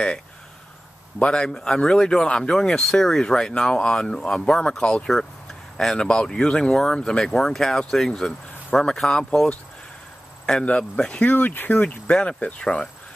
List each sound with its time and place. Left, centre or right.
1.2 s speech: centre
5.9 s speech: centre
10.6 s speech: left
11.3 s speech: left
12.1 s speech: left